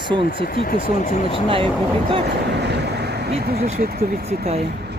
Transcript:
Сонце, тільки сонце починає припікати і дуже швидко відцвітає.